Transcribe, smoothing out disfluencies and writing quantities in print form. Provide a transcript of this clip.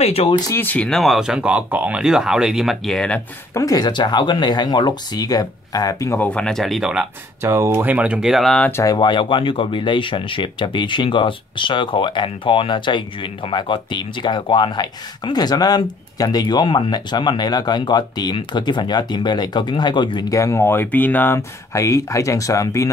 未做之前咧，我又想講一講啊，呢度考你啲乜嘢咧？咁其實就係考緊你喺我碌屎嘅邊個部分咧，就係呢度啦。就希望你仲記得啦，就係話有關於個 relationship 就 between 個 circle and point 啦，即係圓同埋個點之間嘅關係。咁其實咧，人哋如果問你，想問你啦，究竟嗰一點佢 given 咗一點俾你，究竟喺個圓嘅外邊啦，喺正上邊。